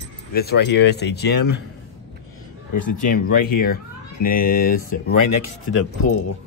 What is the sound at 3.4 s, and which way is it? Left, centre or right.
Speech, left.